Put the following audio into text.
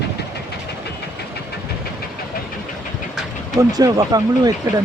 కొంచెం ఒక అంగుళం ఎత్తాడు.